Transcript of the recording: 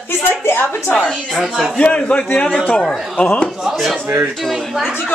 He's like the Avatar. Yeah, he's like the Avatar. Uh-huh. That's very cool.